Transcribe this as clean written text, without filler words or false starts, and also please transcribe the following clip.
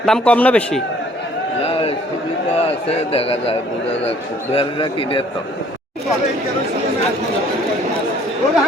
দাম কম না বেশি? না, সুবিধা আছে, দেখা যায়, বোঝা যাচ্ছে বেয়ারিরা কিনে তো।